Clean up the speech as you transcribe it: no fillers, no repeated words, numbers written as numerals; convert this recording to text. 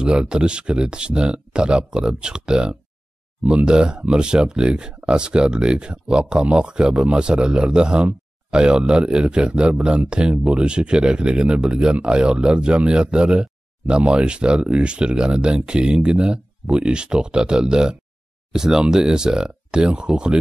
O'zgartirish kiritishni talab qilib chiqdi. Bunda mirshablik, askarlik va qamoq kabi masalalarda ham ayollar erkaklar bilan teng bo'lishi kerakligini bilgan ayollar jamiyatlari namoyishlar uyushtirganidan keyingina bu ish to'xtatildi. Islomda esa teng huquqli.